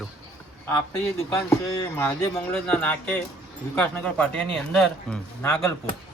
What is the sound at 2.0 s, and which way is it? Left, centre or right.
A man's voice, centre.